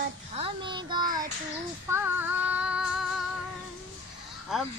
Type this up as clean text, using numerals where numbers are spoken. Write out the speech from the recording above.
थमेगा तूफान। अब।